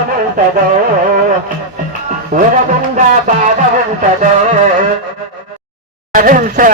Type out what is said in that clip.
ఉంటదో, ఉరముందా బాధ ఉంటదో.